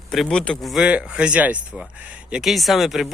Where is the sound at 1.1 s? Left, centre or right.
Right.